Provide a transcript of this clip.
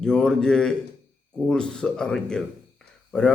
George Coors Arakkal.